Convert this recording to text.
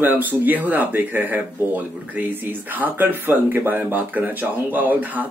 मैं सूर्य और आप देख रहे हैं बॉलीवुड क्रेजीज। धाकड़ फिल्म के बारे में बात करना चाहूंगा और।